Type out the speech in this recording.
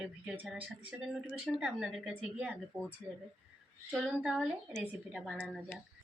Video ছাড়ার সাথে সাথে নোটিফিকেশনটা আপনাদের কাছে গিয়ে আগে পৌঁছে যাবে। চলুন তাহলে রেসিপিটা বানানো যাক।